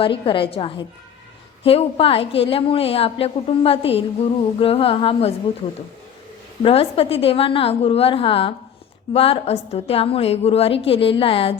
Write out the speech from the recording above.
करायचे आहेत. हे उपाय केल्यामुळे आपल्या कुटुंबातील गुरु ग्रह हा मजबूत होतो. बृहस्पती देवांना गुरुवार हा वार असतो, त्यामुळे गुरुवारी केलेल्या.